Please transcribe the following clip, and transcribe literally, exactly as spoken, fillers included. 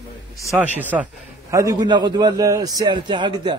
Sachet sachet. هذه قلنا غدوه السعر تاعها قداه؟